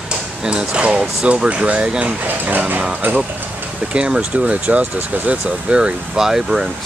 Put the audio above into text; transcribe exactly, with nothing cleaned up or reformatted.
And it's called Silver Dragon, and uh, I hope the camera's doing it justice because it's a very vibrant.